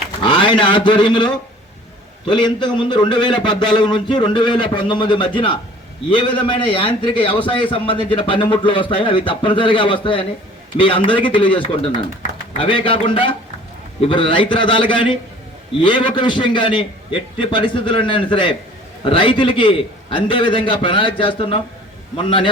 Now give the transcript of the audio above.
ఆయన ఆధ్వర్యంలో తొలి ఇంతకు ముందు 2014 నుంచి 2019 మధ్యన ఏ విధమైన యాంత్రిక వ్యవసాయ సంబంధించిన పనిముట్లు వస్తాయో అవి తప్పనిసరిగా వస్తాయని మీ అందరికీ తెలియజేసుకుంటున్నాను. అవే కాకుండా ఇప్పుడు రైతు రథాలు కానీ ఏ ఒక్క విషయం కానీ ఎట్టి పరిస్థితుల్లోనైనా సరే రైతులకి అందే విధంగా ప్రణాళిక చేస్తున్నాం. మొన్న.